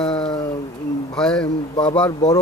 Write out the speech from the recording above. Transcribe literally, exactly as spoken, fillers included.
ভাই বাবার বড়।